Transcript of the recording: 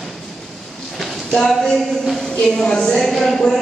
Tarde que nos acerca al pueblo.